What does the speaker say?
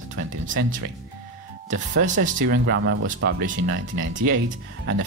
The 20th century. The first Asturian grammar was published in 1998 and the